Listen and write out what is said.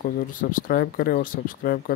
को ज़रूर सब्सक्राइब करें और सब्सक्राइब कर।